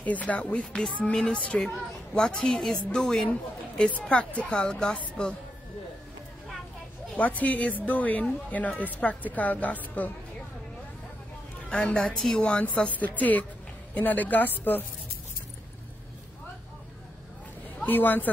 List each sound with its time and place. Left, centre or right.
0.0 s a woman's voice: left
7.2 s a woman's voice: left
11.7 s a woman's voice: centre
17.8 s a woman's voice: left